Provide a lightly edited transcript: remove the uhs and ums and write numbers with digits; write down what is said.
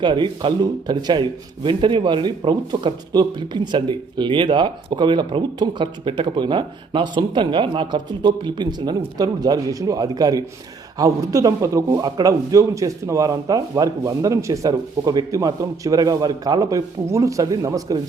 అధికారి కళ్ళు తడిచాయి. వెంటనే వారిని ప్రభుత్వ ఖర్చుతో పిలిపించండి, లేదా ఒకవేళ ప్రభుత్వం ఖర్చు పెట్టకపోయినా నా సొంతంగా నా ఖర్చులతో పిలిపించండి అని ఉత్తర్వులు జారీ చేసిండు అధికారి. ఆ వృద్ధ దంపతులకు అక్కడ ఉద్యోగం చేస్తున్న వారంతా వారికి వందనం చేశారు. ఒక వ్యక్తి మాత్రం చివరగా వారి కాళ్ళపై పువ్వులు చల్లి నమస్కరించి.